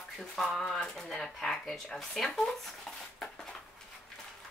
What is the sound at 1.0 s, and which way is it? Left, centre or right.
Speech, centre.